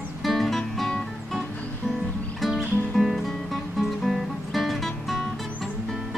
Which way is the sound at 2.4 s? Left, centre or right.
Centre.